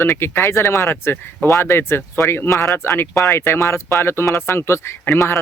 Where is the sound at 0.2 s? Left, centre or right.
Left.